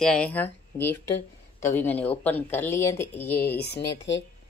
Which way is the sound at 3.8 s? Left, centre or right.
Left.